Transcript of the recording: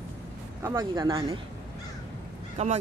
까마귀가 나네. 까마귀.